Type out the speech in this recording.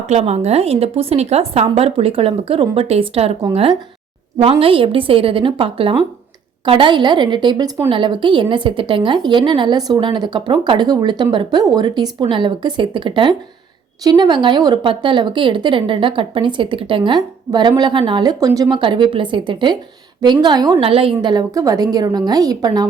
பார்க்கலாம் வாங்க. இந்த பூசணிக்காய் சாம்பார் புளிக்குழம்புக்கு ரொம்ப டேஸ்ட்டாக இருக்குங்க. வாங்க எப்படி செய்கிறதுன்னு பார்க்கலாம். கடாயில் 2 டேபிள் ஸ்பூன் அளவுக்கு எண்ணெய் சேர்த்துட்டேங்க. எண்ணெய் நல்லா சூடானதுக்கப்புறம் கடுகு, உளுத்தம்பருப்பு 1 டீஸ்பூன் அளவுக்கு சேர்த்துக்கிட்டேன். சின்ன வெங்காயம் ஒரு 10 அளவுக்கு எடுத்து ரெண்டு ரெண்டாக கட் பண்ணி சேர்த்துக்கிட்டேங்க. வரமிளகா 4, கொஞ்சமாக கருவேப்பிலை சேர்த்துட்டு வெங்காயம் நல்லா இந்த அளவுக்கு வதங்கிடணுங்க. இப்போ நான்